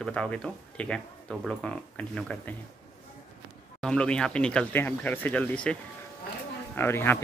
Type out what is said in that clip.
बताओगे तो ठीक है। तो ब्लॉग को कंटिन्यू करते हैं। तो हम लोग यहाँ पे निकलते हैं अब घर से जल्दी से, और यहाँ पे।